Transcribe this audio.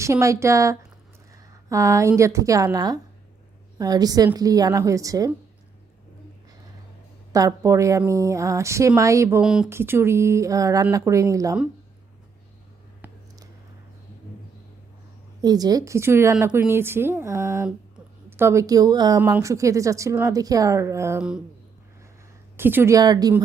সেমাইটা ইন্ডিয়া থেকে আনা, রিসেন্টলি আনা হয়েছে। তারপরে আমি সেমাই এবং খিচুড়ি রান্না করে নিলাম। এই যে খিচুড়ি রান্না করে নিয়েছি। তবে কেউ মাংস খেতে চাচ্ছিল না দেখে আর খিচুড়ি আর ডিম।